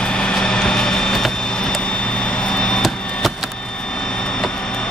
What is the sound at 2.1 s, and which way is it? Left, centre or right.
Vehicle, centre.